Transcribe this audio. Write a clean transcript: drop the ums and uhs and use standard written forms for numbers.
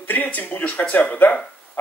Третьим будешь хотя бы, да?